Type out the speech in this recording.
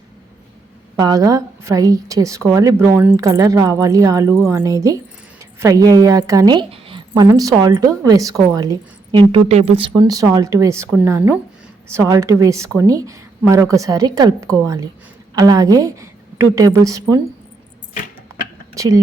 బాగా ఫ్రై చేసుకోవాలి. Brown colour రావాలి ఆలు అనేది. ఫ్రై అయ్యాకనే మనం సాల్ట్ వేసుకోవాలి. నేను 2 table spoon salt వేసుకున్నాను. సాల్ట్ వేసుకొని మరొకసారి కలుపుకోవాలి. అలాగే 2 table spoon chilli.